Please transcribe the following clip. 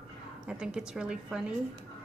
I think it's really funny.